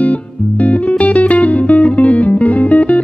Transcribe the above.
(no speech)